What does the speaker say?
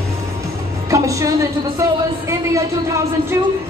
Commissioned into the service in the year 2002.